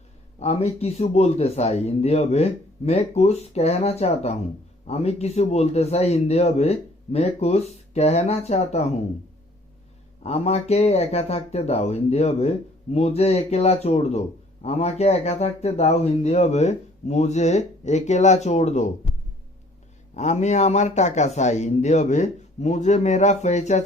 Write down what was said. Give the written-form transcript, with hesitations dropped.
আমি কিছু বলতে চাই, হিন্দি হবে मैं कुछ कहना चाहता हूँ। আমি কিছু বলতে চাই, হিন্দি হবে मैं कुछ कहना चाहता हूँ। আমাকে একা থাকতে দাও, হিন্দি হবে मुझे अकेला छोड़ दो। আমাকে একা থাকতে দাও, হিন্দি হবে मुझे अकेला छोड़ दो। আমি আমার টাকা চাই, হিন্দি হবে मुझे मेरा पैसा।